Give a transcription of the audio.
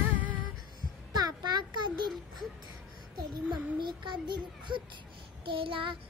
पापा का दिल खुद, तेरी मम्मी का दिल खुद, तेरा।